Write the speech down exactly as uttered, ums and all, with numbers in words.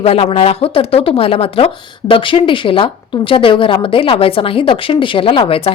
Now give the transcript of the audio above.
दिवा लावणार आहोत, तर तो तुम्हाला मात्र दक्षिण दिशेला तुमच्या देवघरामध्ये लावायचा नाही, दक्षिण दिशेला लावायचा.